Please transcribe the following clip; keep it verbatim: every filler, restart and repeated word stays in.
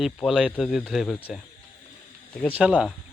এই পলা এটা দিয়ে ধরে ফেলছে, ঠিক আছে শালা।